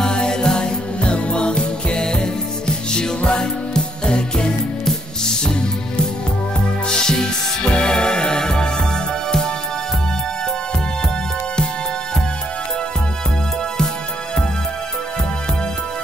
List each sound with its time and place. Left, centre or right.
0.0 s music: left
6.9 s music: left